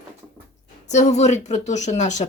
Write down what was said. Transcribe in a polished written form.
Це говорить про те, що наша